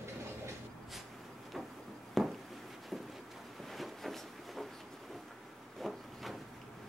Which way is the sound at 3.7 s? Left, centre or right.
Centre.